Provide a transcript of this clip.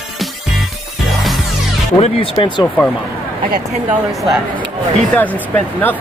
What have you spent so far, Mom? I got $10 left. Heath hasn't spent nothing.